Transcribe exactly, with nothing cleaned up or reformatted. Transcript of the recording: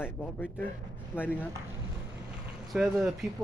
Light bulb right there, lighting up. So the people.